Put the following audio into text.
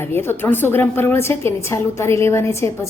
તો 300 ગ્રામ પરવળ છે, તેની છાલ ઉતારી લેવાની છે. પછી